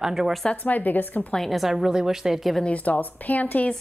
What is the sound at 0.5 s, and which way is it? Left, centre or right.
Speech, left.